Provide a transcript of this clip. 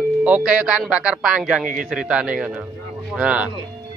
Oke kan bakar panggang iki ceritane ngono. Nah.